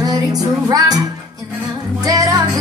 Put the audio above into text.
Ready to rock in the dead of